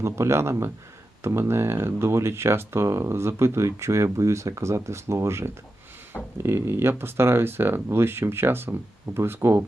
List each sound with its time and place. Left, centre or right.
0.0 s speech: right